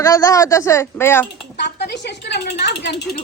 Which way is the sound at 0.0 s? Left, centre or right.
Centre.